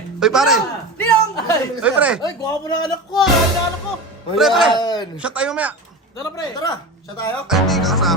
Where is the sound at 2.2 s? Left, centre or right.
Centre.